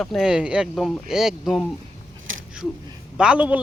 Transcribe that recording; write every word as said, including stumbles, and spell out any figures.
আপনি একদম একদম সু- ভালো বললে।